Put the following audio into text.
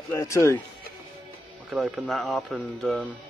There too. I could open that up and